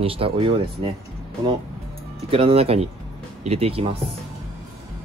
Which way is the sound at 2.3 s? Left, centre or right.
Centre.